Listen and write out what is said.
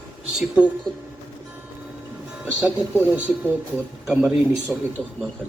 Sipocot. Sakop po ng Sipocot, Camarines Sur ito, mga kalingap.